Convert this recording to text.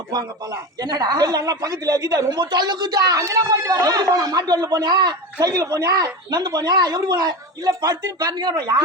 போங்க போலாம். என்னடா? எல்லாம் பக்கத்துல இருக்குது, ரொம்ப தொல்லுக்குதா. அங்கெல்லாம் போயிட்டு வரேன். எப்படி போனா? மாட்டு வண்டியில போனேன், சைக்கிள் போனேன், நடந்து போனேன், எப்படி போனேன்? இல்ல படுத்து பாத்தீங்கன்னா.